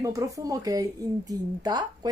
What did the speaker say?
Profumo che è in tinta.